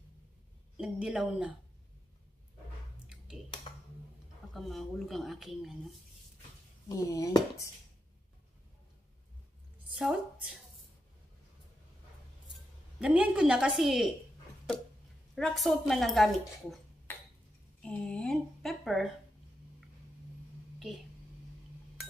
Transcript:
Nagdilaw na. Okay. Baka mahulog ang aking ano. And salt. Damihan ko na kasi rock salt man ang gamit ko. And pepper. Okay.